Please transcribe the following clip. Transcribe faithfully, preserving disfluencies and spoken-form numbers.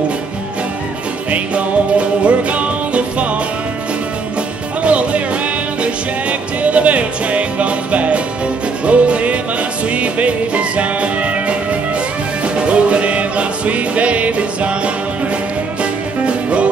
Ain't gonna work on the farm. I'm gonna lay around the shack till the mail train comes back. Rolling in my sweet baby's arms. Rolling in my sweet baby's arms.